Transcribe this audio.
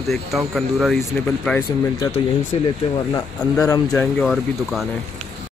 देखता हूँ कंदूरा reasonable price में मिलता है तो यहीं से लेते हैं, वरना अंदर हम जाएंगे और भी दुकानें।